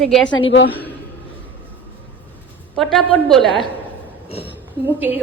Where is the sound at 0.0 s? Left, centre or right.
Centre.